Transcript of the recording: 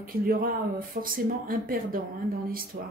Il y aura forcément un perdant, hein, dans l'histoire.